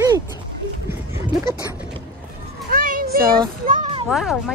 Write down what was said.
Look at that. So, wow, my